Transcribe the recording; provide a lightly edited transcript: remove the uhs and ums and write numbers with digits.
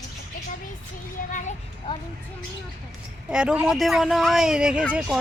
এরও মধ্যে মনে হয় রেখেছে।